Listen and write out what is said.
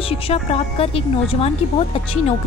शिक्षा प्राप्त कर एक नौजवान की बहुत अच्छी नौकरी।